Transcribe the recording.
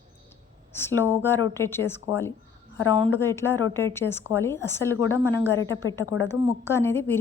స్లోగా రొటేట్ చేసుకోవాలి. రౌండ్గా ఇట్లా రొటేట్ చేసుకోవాలి. అస్సలు కూడా మనం గరిటె పెట్టకూడదు, ముక్క అనేది.